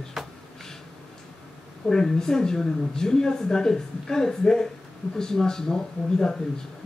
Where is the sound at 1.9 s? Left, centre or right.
Centre.